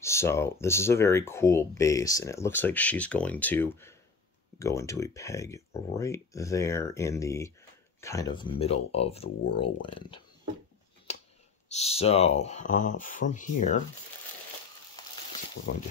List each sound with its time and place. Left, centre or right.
0.0 s speech: centre
11.1 s a sound: left
11.7 s speech: centre